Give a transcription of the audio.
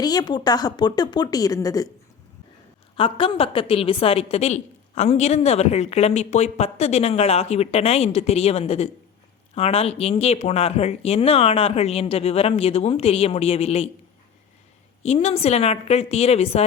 பெரிய பூட்டாக போட்டு பூட்டியிருந்தது. அக்கம் பக்கத்தில் விசாரித்ததில் அங்கிருந்து அவர்கள் கிளம்பி போய் 10 தினங்கள் ஆகிவிட்டன என்று தெரிய வந்தது. ஆனால் எங்கே போனார்கள், என்ன ஆனார்கள் என்ற விவரம் எதுவும் தெரிய முடியவில்லை. இன்னும் சில நாட்கள் தீர.